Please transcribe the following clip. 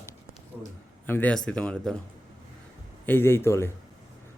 আমি দিয়ে আসছি তোমার, ধরো এই যে এই তলে।